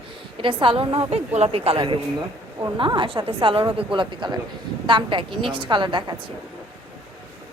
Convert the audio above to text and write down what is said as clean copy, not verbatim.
এটা সালোয়ার হবে গোলাপি কালারের, ওড়না আর সাথে সালোয়ার হবে গোলাপি কালার। দামটা কি? নেক্সট কালার দেখাচ্ছি।